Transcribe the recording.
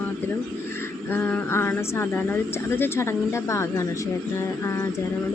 ആണ് സാധാരണ അതൊരു ചടങ്ങിന്റെ ഭാഗമാണ്. ക്ഷേത്ര ആചാരം.